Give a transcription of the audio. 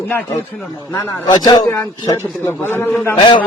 না, কেউ ছিল না। না, না। আচ্ছা।